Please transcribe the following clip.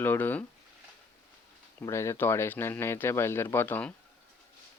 Load. ఇప్పుడైతే తోడేసిన వెంటనే అయితే బయలుదేరిపోతాం.